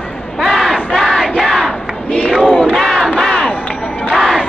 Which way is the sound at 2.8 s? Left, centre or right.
Centre.